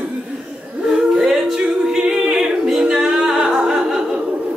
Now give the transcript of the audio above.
Can't you hear me now?